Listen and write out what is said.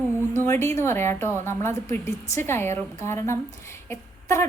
ഊന്നുവടി എന്ന് പറയാം കേട്ടോ. നമ്മളത് പിടിച്ച് കയറും. കാരണം എത്ര